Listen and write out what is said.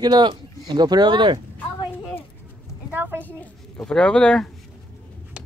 Get up and go put it over there. Over here. It's over here. Go put it over there.